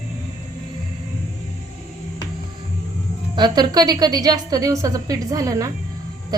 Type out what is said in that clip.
तर कधी कधी जास्त दिवसाचं पीठ झालं ना. तर.